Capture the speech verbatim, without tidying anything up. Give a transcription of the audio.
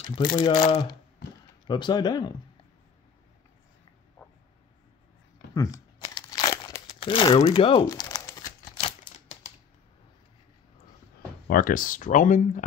Completely uh, upside down. Hmm. There we go. Marcus Stroman,